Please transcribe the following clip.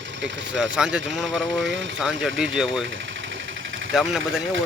કે સાંજે જમણવાર હોય, સાંજે ડીજે હોય છે. તે અમને બધાને એવું.